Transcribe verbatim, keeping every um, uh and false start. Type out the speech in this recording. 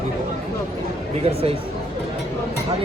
Bigger size. ಹಾಗೆ.